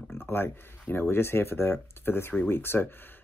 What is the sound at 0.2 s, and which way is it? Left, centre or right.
Speech, left.